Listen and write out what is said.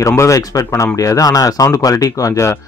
ரொம்பவே எக்ஸ்பெக்ட் பண்ண முடியாது. ஆனால் சவுண்ட் குவாலிட்டி கொஞ்சம்.